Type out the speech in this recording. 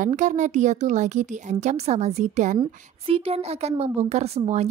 Karena dia tuh lagi diancam sama Zidan. Zidan akan membongkar semuanya.